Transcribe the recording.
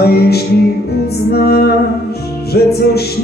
A jeśli uznasz, że coś